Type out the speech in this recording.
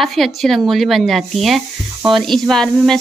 काफ़ी अच्छी रंगोली बन जाती है। और इस बार भी मैं।